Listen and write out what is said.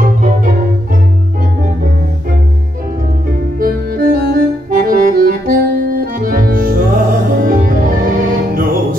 Ya no.